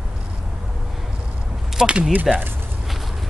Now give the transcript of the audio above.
I fucking need that.